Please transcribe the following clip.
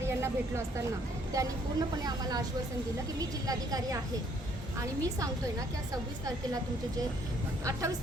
यांना भेटलो असताना त्यांनी पूर्णपणे आम्हाला आश्वासन दिलं की मी जिल्हाधिकारी आहे आणि मी सांगतोय ना की 26 तारखेला तुमचे जे 28.